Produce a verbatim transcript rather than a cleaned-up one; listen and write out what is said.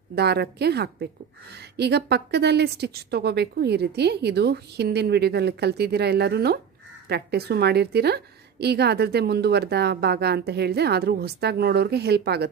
ದಾರಕ್ಕೆ ಹಾಕಬೇಕು. ಈಗ ಪಕ್ಕದಲ್ಲೇ ಸ್ಟಿಚ್ ತೊಗೋಬೇಕು ಈ ರೀತಿ. ಇದು ಹಿಂದಿನ ವಿಡಿಯೋದಲ್ಲಿ ಕಲ್ತಿದ್ದೀರಾ ಎಲ್ಲರೂ, ಪ್ರಾಕ್ಟೀಸು ಮಾಡಿರ್ತೀರ. ಈಗ ಅದರದ್ದೇ ಮುಂದುವರೆದ ಭಾಗ ಅಂತ ಹೇಳಿದೆ, ಆದರೂ ಹೊಸದಾಗಿ ನೋಡೋರಿಗೆ ಹೆಲ್ಪ್ ಆಗುತ್ತೆ.